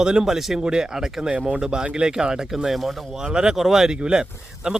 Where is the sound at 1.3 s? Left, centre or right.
Right.